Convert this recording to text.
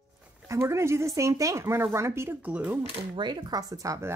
And we're gonna do the same thing. I'm gonna run a bead of glue right across the top of that.